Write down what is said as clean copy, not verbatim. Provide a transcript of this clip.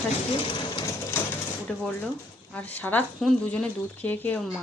খাচ্ছে, উঠে পড়লো। আর সারাক্ষণ দুজনে দুধ খেয়ে খেয়ে।